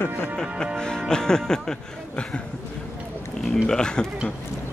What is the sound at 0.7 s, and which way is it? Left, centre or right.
Speech, centre.